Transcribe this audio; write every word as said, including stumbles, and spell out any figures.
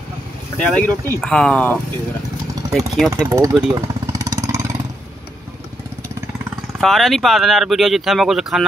पटियाला की रोटी। हाँ, देखी उत्थे बहुत वीडियो ने, सारिਆਂ दी पा देना यार वीडियो जित्थे मैं कुछ खाना।